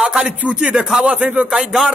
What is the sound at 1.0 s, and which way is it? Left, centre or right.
Speech, right.